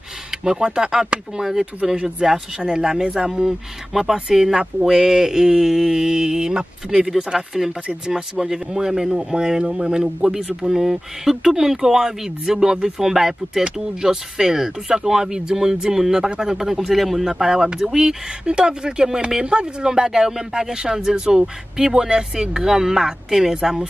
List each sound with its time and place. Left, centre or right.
0.3 s a sound: centre
0.7 s speech: centre
17.3 s speech: centre